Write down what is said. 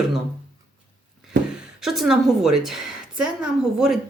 Вірно. Що це нам говорить? Це нам говорить.